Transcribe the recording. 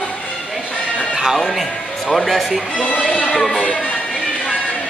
Nggak tahu nih, soda sih. Coba bau ya.